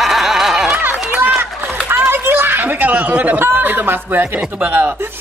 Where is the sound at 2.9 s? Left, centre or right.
Right.